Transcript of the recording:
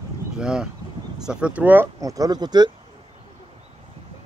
Bien. Ça fait 3. On travaille de l'autre côté.